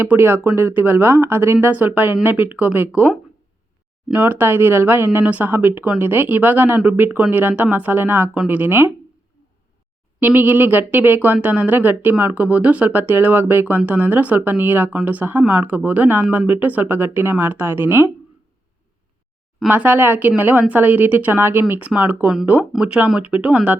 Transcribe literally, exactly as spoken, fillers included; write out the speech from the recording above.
ಪುಡಿ ಹಾಕ್ಕೊಂಡಿರ್ತೀವಲ್ವ, ಅದರಿಂದ ಸ್ವಲ್ಪ ಎಣ್ಣೆ ಬಿಟ್ಕೋಬೇಕು. ನೋಡ್ತಾ ಇದ್ದೀರಲ್ವ, ಎಣ್ಣೆನೂ ಸಹ ಬಿಟ್ಕೊಂಡಿದೆ. ಇವಾಗ ನಾನು ರುಬ್ಬಿಟ್ಕೊಂಡಿರೋಂಥ ಮಸಾಲೆನ ಹಾಕ್ಕೊಂಡಿದ್ದೀನಿ. ನಿಮಗಿಲ್ಲಿ ಗಟ್ಟಿ ಬೇಕು ಅಂತಂದರೆ ಗಟ್ಟಿ ಮಾಡ್ಕೋಬೋದು, ಸ್ವಲ್ಪ ತೆಳುವಾಗಿ ಬೇಕು ಅಂತಂದರೆ ಸ್ವಲ್ಪ ನೀರು ಹಾಕ್ಕೊಂಡು ಸಹ ಮಾಡ್ಕೋಬೋದು. ನಾನು ಬಂದುಬಿಟ್ಟು ಸ್ವಲ್ಪ ಗಟ್ಟಿನೇ ಮಾಡ್ತಾಯಿದ್ದೀನಿ. ಮಸಾಲೆ ಹಾಕಿದ ಮೇಲೆ ಒಂದು ಸಲ ಈ ರೀತಿ ಚೆನ್ನಾಗಿ ಮಿಕ್ಸ್ ಮಾಡಿಕೊಂಡು ಮುಚ್ಚಳ ಮುಚ್ಚಿಬಿಟ್ಟು ಒಂದು.